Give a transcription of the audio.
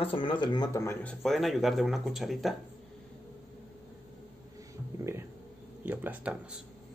Más o menos del mismo tamaño. Se pueden ayudar de una cucharita. Y miren, y aplastamos.